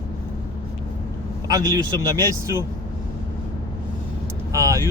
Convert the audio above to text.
W Anglii już są na miejscu, a